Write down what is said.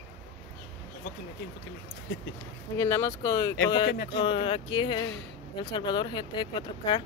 Enfóquenme aquí, enfóquenme. Aquí andamos con aquí El Salvador GT 4K.